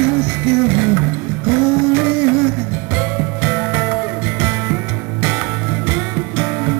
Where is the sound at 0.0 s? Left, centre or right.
Right.